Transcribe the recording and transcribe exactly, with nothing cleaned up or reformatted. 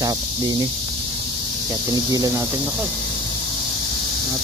Din eh. Kaya tinigilan natin ako.